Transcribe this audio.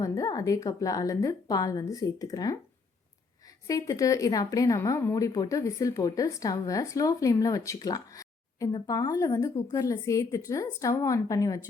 வந்து அதே கப்பில் அளந்து பால் வந்து சேர்த்துக்கிறேன். சேர்த்துட்டு இதை அப்படியே நம்ம மூடி போட்டு விசில் போட்டு ஸ்டவ்வை ஸ்லோ ஃப்ளேமில் வச்சுக்கலாம். இந்த பாலை வந்து குக்கரில் சேர்த்துட்டு ஸ்டவ் ஆன் பண்ணி வச்சு.